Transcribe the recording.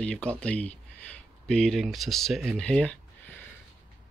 You've got the beading to sit in here.